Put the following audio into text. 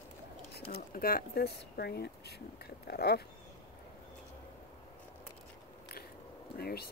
So I got this branch, I'll cut that off. There's